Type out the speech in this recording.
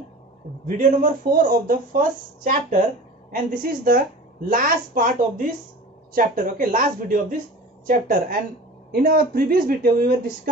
Video number 4 of the first chapter, and this is the last part of this chapter. Okay, last video of this chapter. And in our previous video we were discussing.